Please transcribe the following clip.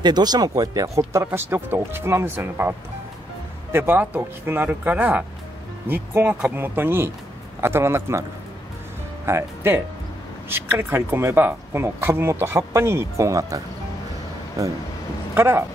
で、どうしてもこうやってほったらかしておくと大きくなるんですよね、バーッと。で、バーッと大きくなるから、日光が株元に当たらなくなる。はい。で、しっかり刈り込めば、この株元、葉っぱに日光が当たる。から、